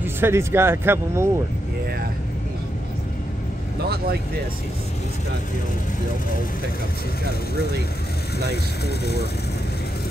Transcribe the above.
You said he's got a couple more. Yeah. Not like this. He's got the old pickups. He's got a really nice four-door.